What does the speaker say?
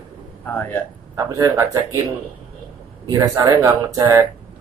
Ah ya. Tapi saya nggak cekin di rest area, nggak ngecek.